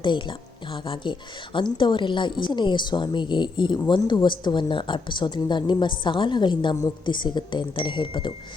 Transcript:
ಇಲ್ಲ. ಹಾಗಾಗಿ ಅಂಥವರೆಲ್ಲ ಆಂಜನೇಯ ಸ್ವಾಮಿಗೆ ಈ ಒಂದು ವಸ್ತುವನ್ನು ಅರ್ಪಿಸೋದ್ರಿಂದ ನಿಮ್ಮ ಸಾಲಗಳಿಂದ ಮುಕ್ತಿ ಸಿಗುತ್ತೆ ಅಂತಲೇ ಹೇಳ್ಬೋದು.